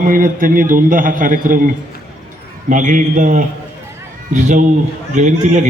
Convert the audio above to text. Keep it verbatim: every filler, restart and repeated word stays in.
महिन्यात त्यांनी दोनदा हा कार्यक्रम मागे एकदा जिजाऊ जयंतीला.